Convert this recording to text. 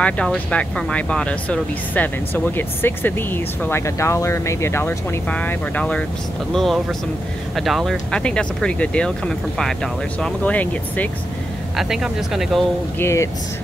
$5 back for my Ibotta, so it'll be 7. So we'll get 6 of these for like $1, maybe $1.25 or $1, a little over some $1. I think that's a pretty good deal coming from $5. So I'm gonna go ahead and get 6. I think I'm just gonna go get